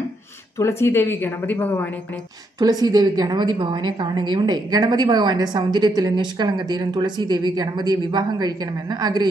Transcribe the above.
തുളസീദേവി ഗണപതി ഭഗവാനെ കാണുകയുണ്ടായി. ഗണപതി ഭഗവാന്റെ സൗന്ദര്യത്തിലും നിഷ്കളങ്കതയിലും തുളസീദേവി ഗണപതിയെ വിവാഹം കഴിക്കണമെന്ന് ആഗ്രഹിച്ചു.